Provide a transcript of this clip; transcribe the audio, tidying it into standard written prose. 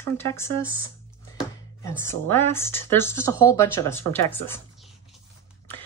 From Texas and Celeste. There's just a whole bunch of us from Texas.